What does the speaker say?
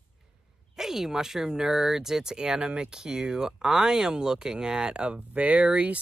Hey, mushroom nerds, it's Anna McHugh. I am looking at a very